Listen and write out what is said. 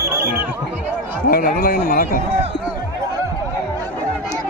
లాగండి, అటు లాగండి మలక.